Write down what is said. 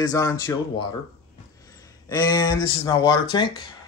Is on chilled water. And this is my water tank.